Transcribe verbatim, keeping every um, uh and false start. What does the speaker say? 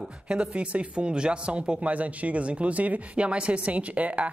Renda fixa e fundos já são um pouco mais antigas, inclusive, e a mais recente é a